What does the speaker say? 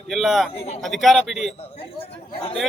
ಇಲ್ಲ ಅಧಿಕಾರ ಬಿಡಿ ಅಂತ.